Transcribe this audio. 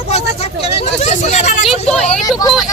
কিন্তু এটুকু।